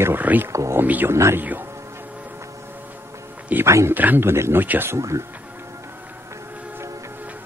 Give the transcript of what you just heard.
Rico o millonario. Y va entrando en el noche azul.